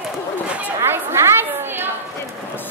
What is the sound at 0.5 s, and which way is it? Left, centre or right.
Chatter, centre.